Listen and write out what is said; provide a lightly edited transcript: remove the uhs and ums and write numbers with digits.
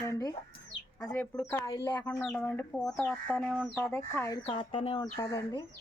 అండి. అసలు ఎప్పుడు కాయలు లేకుండా ఉండవండి, పూత వస్తానే ఉంటుంది, కాయలు కాస్తానే ఉంటుందండి.